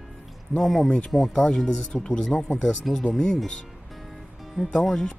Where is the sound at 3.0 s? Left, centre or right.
Left.